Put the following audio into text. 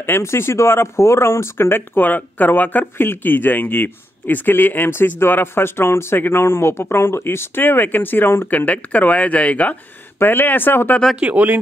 MCC द्वारा 4 rounds conduct करवाकर fill की जाएंगी। इसके लिए एमसीसी द्वारा first round, second round, mop up round, stray vacancy round conduct करवाया जाएगा। पहले ऐसा होता था कि ऑल।